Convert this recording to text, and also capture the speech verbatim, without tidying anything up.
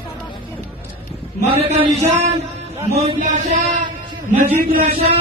ملک علي جان، محب الله شاه، نجیب الله شاه.